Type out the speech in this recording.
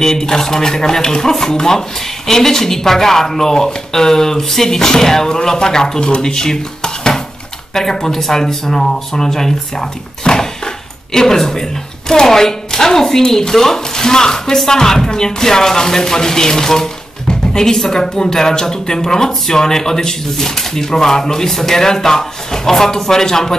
Identica, solamente cambiato il profumo, e invece di pagarlo 16 euro l'ho pagato 12, perché appunto i saldi sono già iniziati e ho preso quello. Poi avevo finito, ma questa marca mi attirava da un bel po' di tempo e visto che appunto era già tutto in promozione ho deciso di provarlo, visto che in realtà ho fatto fuori già un po'